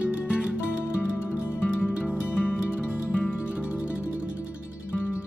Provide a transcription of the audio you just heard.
(no speech)